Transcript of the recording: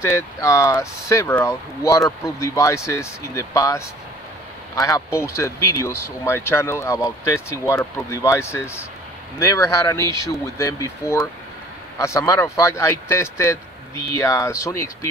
Tested several waterproof devices in the past. I have posted videos on my channel about testing waterproof devices. Never had an issue with them before. As a matter of fact, I tested the Sony Xperia.